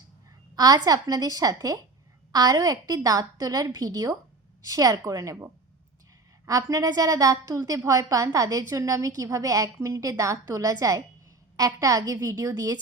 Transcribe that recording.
আজ আপনাদের সাথে আরও একটি দাঁত তোলার ভিডিও শেয়ার করে নেব। আপনারা যারা দাঁত তুলতে ভয় পান তাদের জন্য আমি কিভাবে 1 মিনিটে দাঁত তোলা যায় একটা আগে ভিডিও দিয়েছি।